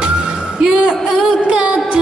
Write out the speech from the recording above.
You got.